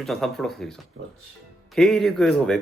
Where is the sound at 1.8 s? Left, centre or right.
Centre.